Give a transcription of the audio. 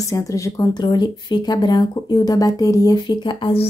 O centro de controle fica branco e o da bateria fica azul.